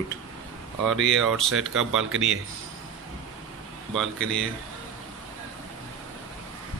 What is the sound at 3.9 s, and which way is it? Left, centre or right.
Speech, centre.